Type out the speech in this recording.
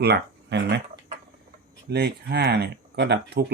หลักเห็นไหม เลข5เนี่ยก็ดับทุก